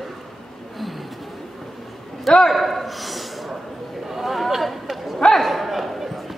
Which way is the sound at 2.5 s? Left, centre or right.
Centre.